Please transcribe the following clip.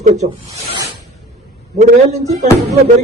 వచ్చాం. 3,000 నుంచి 1,200 పెరిగి.